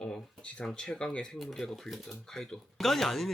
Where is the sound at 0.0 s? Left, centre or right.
Centre.